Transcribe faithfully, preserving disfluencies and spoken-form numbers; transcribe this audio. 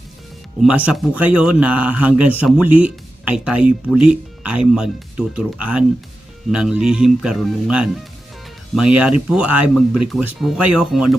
Umasa po kayo na hanggang sa muli ay tayo puli ay magtuturuan ng lihim karunungan. Mangyari po ay mag-request po kayo kung ano.